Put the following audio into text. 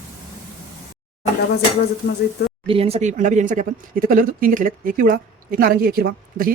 कांदा भाजत भाजत माझं इथं बिर्याणीसाठी, अंडा बिर्याणीसाठी आपण इथे कलर तीन घेतलेले आहेत, एक पिवळा, एक नारंगी, एक हिरवा. दही.